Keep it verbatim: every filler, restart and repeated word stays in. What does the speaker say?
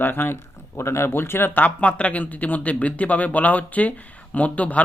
এখানে ওটা নিয়ে আর বলছি না। তাপমাত্রা কিন্তু ইতিমধ্যে বৃদ্ধি পাবে বলা হচ্ছে। মধ্য ভারত।